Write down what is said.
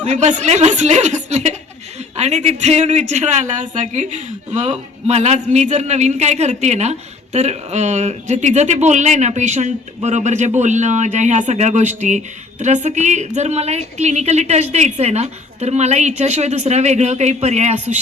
मी बसले बसले बसले आणि तिथे येऊन विचार आला असा की मग मला मी जर नवीन काय करते ना, तर जे तिचं ते बोलणं आहे ना, पेशंट बरोबर जे बोलणं, ज्या ह्या सगळ्या गोष्टी, तर असं की जर मला एक क्लिनिकली टच द्यायचं आहे ना, तर मला हिच्याशिवाय दुसरा वेगळं काही पर्याय असू.